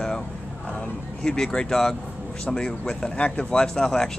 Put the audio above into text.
So he'd be a great dog for somebody with an active lifestyle who actually